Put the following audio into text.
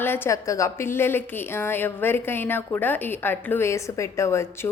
చాలా చక్కగా పిల్లలకి ఎవరికైనా కూడా ఈ అట్లు వేసి పెట్టవచ్చు.